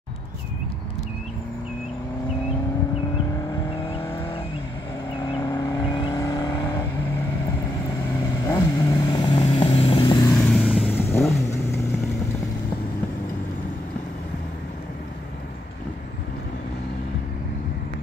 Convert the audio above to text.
(no speech)